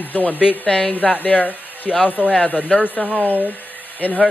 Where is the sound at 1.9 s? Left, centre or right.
Centre.